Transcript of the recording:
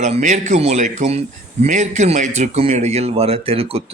மேற்கு மூலைக்கும் மேற்கு மைத்திற்கும் இடையில் வர தெருக்குத்து.